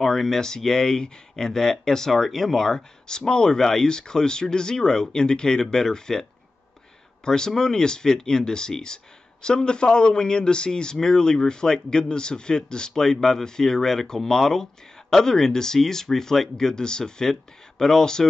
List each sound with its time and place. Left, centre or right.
0.0 s speech: centre
7.2 s speech: centre